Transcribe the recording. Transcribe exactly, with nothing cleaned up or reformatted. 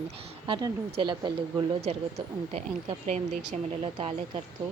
ఆ రెండు రోజుల పెళ్ళి గుళ్ళో జరుగుతూ ఉంటే ఇంకా ప్రేమ్ దీక్ష మెడలో తాళి కడుతూ.